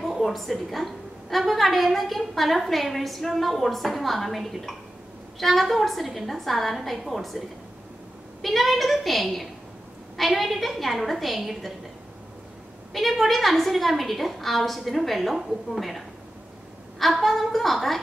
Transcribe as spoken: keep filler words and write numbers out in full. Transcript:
Oats എടുക്കാം. നമുക്ക് കടയിൽ നിന്നൊക്കെ പല ഫ്ലേവേഴ്സിലുള്ള ഓട്സൊക്കെ വാങ്ങാൻ വേണ്ടി കിട്ടും. പക്ഷെ അങ്ങനത്തെ ഓട്സ് എടുക്കണ്ട, സാധാരണ ടൈപ്പ് ഓട്സ് എടുക്കാം. പിന്നെ വേണ്ടത് തേങ്ങയാണ്. അതിന് വേണ്ടിയിട്ട് ഞാനിവിടെ തേങ്ങ എടുത്തിട്ടുണ്ട്. പിന്നെ പൊടി നനച്ചെടുക്കാൻ വേണ്ടിയിട്ട് ആവശ്യത്തിന് വെള്ളവും ഉപ്പും വേണം. അപ്പോൾ നമുക്ക് നോക്കാം.